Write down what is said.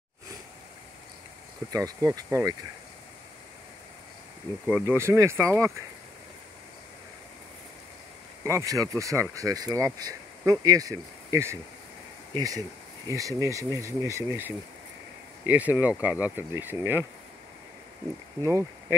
Kur tavs koks palika? Nu, ko, dosimies tālāk? Labs jau tu sargs esi, labs. Nu, iesim, iesim, iesim, iesim, iesim, iesim, iesim, iesim. Iesim vēl kādu atradīsim, ja? Nu,